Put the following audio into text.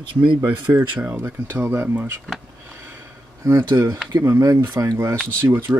It's made by Fairchild, I can tell that much, but I'm going to have to get my magnifying glass and see what's written.